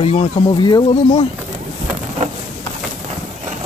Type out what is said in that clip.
You want to come over here a little bit more?